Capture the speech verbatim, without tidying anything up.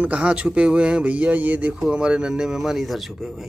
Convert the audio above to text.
कहाँ छुपे हुए हैं भैया? ये देखो हमारे नन्हे मेहमान इधर छुपे हुए हैं।